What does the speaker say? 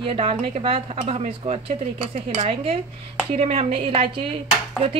ये डालने के बाद अब हम इसको अच्छे तरीके से हिलाएंगे। शीरे में हमने इलायची जो थी।